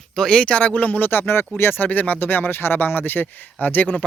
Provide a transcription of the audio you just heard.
তো এই চারাগুলো মূলত আপনারা কুরিয়ার সার্ভিসের মাধ্যমে আমরা সারা বাংলাদেশে যে কোনো।